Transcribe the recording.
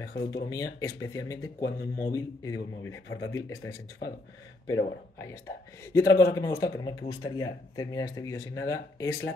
Mejor autonomía, especialmente cuando el móvil, y digo el móvil, el portátil está desenchufado. Pero bueno, ahí está. Y otra cosa que me ha gustado, que no me gustaría terminar este vídeo sin nada, es la